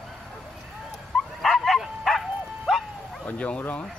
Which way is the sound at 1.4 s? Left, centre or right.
Centre.